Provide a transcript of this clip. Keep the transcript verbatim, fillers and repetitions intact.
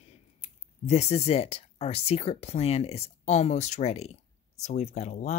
This is it. Our secret plan is almost ready. So we've got a lot.